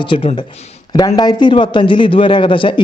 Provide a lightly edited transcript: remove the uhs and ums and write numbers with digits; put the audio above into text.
സാധിച്ചിട്ടുണ്ട്. 2025 ഇതുവരെ ഏകദേശം